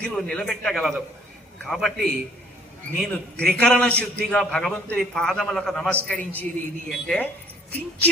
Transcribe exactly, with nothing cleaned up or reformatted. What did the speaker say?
నిలబెట్టగలదు. కాబట్టి నేను త్రికరణ శుద్ధిగా భగవంతుని పాదములకు నమస్కరించేది ఇది అంటే కించి.